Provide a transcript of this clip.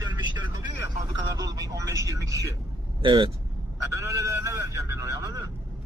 Gelmişler kalıyor ya fabrikalarda o zaman 15-20 kişi. Evet. Ya ben öylelerine vereceğim ben oraya, anladın mı?